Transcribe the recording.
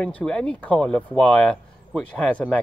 Into any coil of wire which has a